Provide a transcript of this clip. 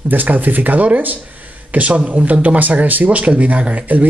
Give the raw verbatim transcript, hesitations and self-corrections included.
Descalcificadores que son un tanto más agresivos que el vinagre. El